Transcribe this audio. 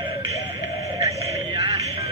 Sia.